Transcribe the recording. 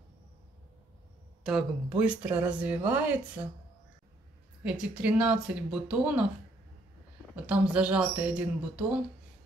Так быстро развивается. Эти 13 бутонов. Вот там зажатый один бутон.